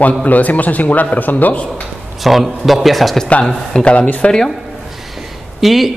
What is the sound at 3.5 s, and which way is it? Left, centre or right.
Speech, centre.